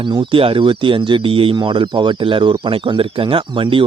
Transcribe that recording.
165 DI model power tiller விற்பனைக்கு வந்திருக்காங்க. வண்டி.